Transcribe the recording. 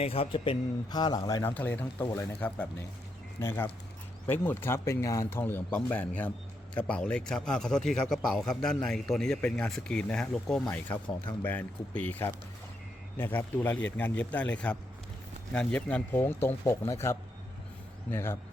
นี่ครับจะเป็นผ้าหลังลายน้ำทะเลทั้งตัวเลยนะครับ แบบนี้ นะครับเป๊กหมุดครับเป็นงานทองเหลืองปั๊มแบนครับกระเป๋าเล็กครับขอโทษทีครับกระเป๋าครับด้านในตัวนี้จะเป็นงานสกรีนนะฮะโลโก้ใหม่ครับของทางแบรนด์คูปีครับ เนี่ยครับดูรายละเอียดงานเย็บได้เลยครับ งานเย็บงานโพ้งตรงปกนะครับ เนี่ยครับ